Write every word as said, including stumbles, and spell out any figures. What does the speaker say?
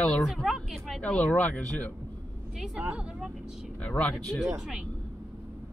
Got a little, It's a rocket right there. got a little rocket ship. Jason, look, the rocket ship. That rocket ship. Train.